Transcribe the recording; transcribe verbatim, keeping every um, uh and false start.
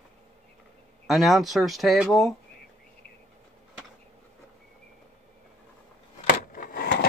Announcer's table.